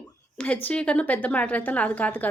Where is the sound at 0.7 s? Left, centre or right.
Left.